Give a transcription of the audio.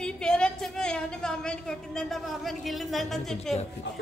మీ parents చెప్పాము, ఏమంటే మా అమ్మాయిని కొట్టిందంట, మా అమ్మాయిని గిల్లిందంట అని చెప్పాము.